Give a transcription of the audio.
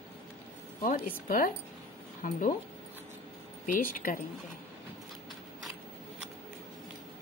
और इस पर हम लोग पेस्ट करेंगे।